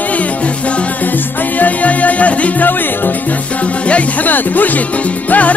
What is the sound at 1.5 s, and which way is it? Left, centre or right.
Music, left.